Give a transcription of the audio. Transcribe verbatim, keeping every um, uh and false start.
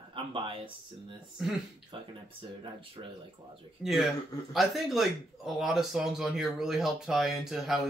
I'm biased in this fucking episode. I just really like Logic. Yeah. I think like a lot of songs on here really help tie into how